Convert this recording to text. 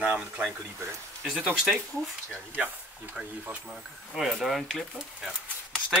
Name een klein kaliber, hè. Is dit ook steekproef? Ja, die kan je hier vastmaken. Oh ja, daar een klippen. Ja.